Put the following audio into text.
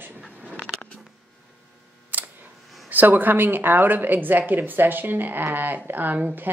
So we're coming out of executive session at 10.